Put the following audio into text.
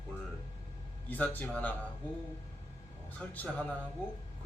오늘 이삿짐 하나 하고 설치 하나 하고.